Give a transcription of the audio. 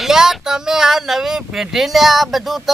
તમે આ નવી પેઢીને આ બધું.